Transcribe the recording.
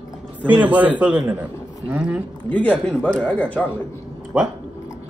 Peanut butter filling in it. Mm-hmm. You got peanut butter. I got chocolate. What?